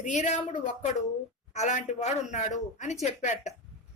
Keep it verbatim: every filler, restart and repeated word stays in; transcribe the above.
శ్రీరాముడు ఒక్కడు అలాంటి వాడు ఉన్నాడు అని చెప్పాట.